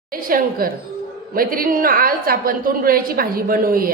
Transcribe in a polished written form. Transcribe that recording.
शंकर मैत्रिणींनो, आज आपण तोंडुळ्याची भाजी बनवूया.